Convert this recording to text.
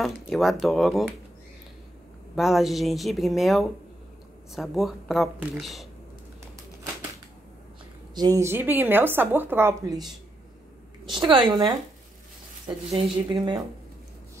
Eu adoro. Bala de gengibre e mel, sabor própolis. Gengibre e mel, sabor própolis. Estranho, né? Isso é de gengibre e mel.